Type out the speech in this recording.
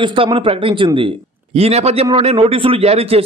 ఇస్తామని ప్రకటించింది. ఈ నేపథ్యంలోనే నోటీసులు జారీ చేసింది.